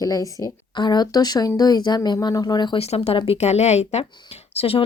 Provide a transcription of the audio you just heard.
লাইছি। আর তো সন্ধ্যা অই যার, মেহমান অকলরে কইছলাম তারা বিকালে আইতা। সো সকল।